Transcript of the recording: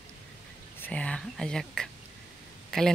Saya ajak kalian.